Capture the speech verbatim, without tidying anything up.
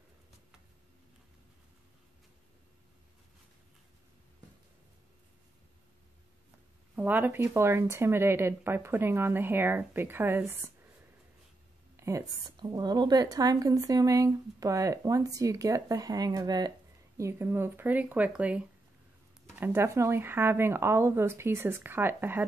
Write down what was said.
A lot of people are intimidated by putting on the hair because it's a little bit time consuming, but once you get the hang of it, you can move pretty quickly. And definitely having all of those pieces cut ahead.